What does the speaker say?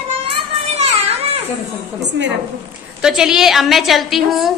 तो चलिए अब मैं चलती हूँ।